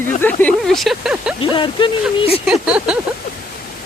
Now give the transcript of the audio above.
Güzel inmiş. Girerken inmiş.